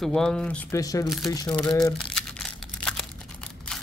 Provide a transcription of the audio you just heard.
One Special Illustration Rare.